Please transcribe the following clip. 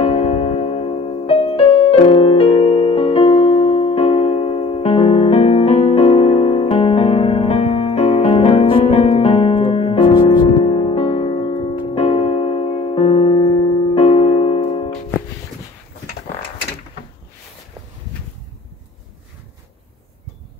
We are expecting 12 inches of snow until tomorrow.